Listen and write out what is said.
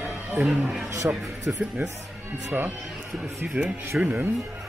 Im Shop zur Fitness. Und zwar sind es diese schönen.